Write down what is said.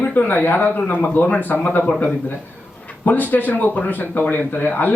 ದಯವಿಟ್ಟು ಯಾರಾದರೂ ನಮ್ಮ ಗೌರ್ಮೆಂಟ್ ಸಂಬಂಧಪಟ್ಟವರಿದ್ದರೆ ಪೊಲೀಸ್ ಸ್ಟೇಷನ್ಗೆ ಹೋಗಿ ಪರ್ಮಿಷನ್ ತಗೊಳ್ಳಿ ಅಂತಾರೆ. ಅಲ್ಲಿ.